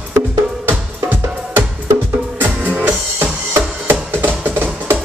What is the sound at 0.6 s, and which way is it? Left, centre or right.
Music, right.